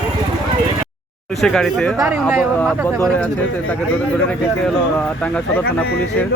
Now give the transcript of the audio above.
পুলিশের গাড়িতে আবদ্ধ হয়ে আছে, তাকে ধরে ধরে রেখেছে হলো টাঙ্গাইল সদর থানা পুলিশের।